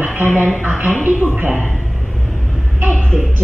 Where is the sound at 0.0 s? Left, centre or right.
Right.